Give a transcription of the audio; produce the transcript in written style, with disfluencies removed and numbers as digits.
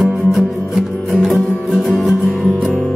(no speech)